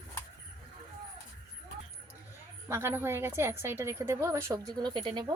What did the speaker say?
মাখানো হয়ে গেছে, এক সাইডে রেখে দেবো। এবার সবজিগুলো কেটে নেব।